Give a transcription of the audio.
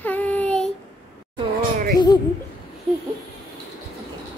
Hi. Sorry.